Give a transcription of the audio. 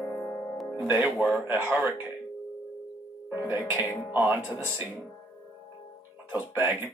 They were a hurricane. They came onto the scene with those baggy